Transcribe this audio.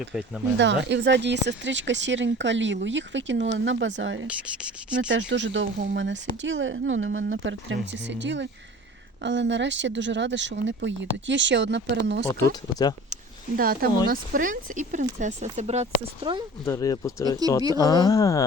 Шипить на мене, да? Да, і взаді її сестричка сіренька Лілу. Їх викинули на базарі. Вони теж дуже довго у мене сиділи. Ну, не в мене, на перетримці Мгм. сиділи. Але нарешті я дуже рада, що вони поїдуть. Є ще одна переноска. Отут, оця. Да, там у Ой. нас принц і принцеса. Це брат з сестрою. Зараз я постараюсь. Які От, бігали. А,